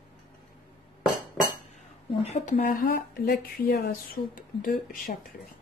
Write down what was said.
ونحط معاها la cuillère à soupe de chapelure.